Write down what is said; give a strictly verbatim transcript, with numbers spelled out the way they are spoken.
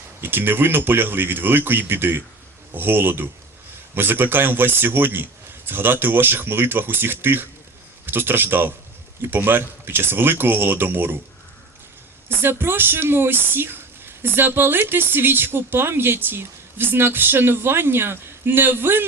Які невинно полягли від великої біди – голоду. Ми закликаємо вас сьогодні згадати у ваших молитвах усіх тих, хто страждав і помер під час великого голодомору. Запрошуємо усіх запалити свічку пам'яті в знак вшанування невинних.